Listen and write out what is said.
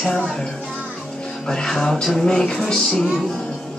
Tell her, but how to make her see?